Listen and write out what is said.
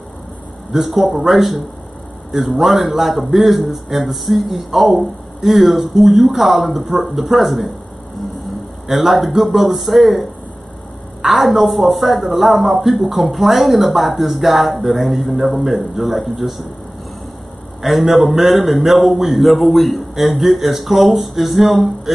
This corporation is running like a business, and the CEO is who you calling the president. Mm-hmm. And like the good brother said, I know for a fact that a lot of my people complaining about this guy that ain't even never met him, just like you just said. Ain't never met him and never will. Never will. And get as close as him.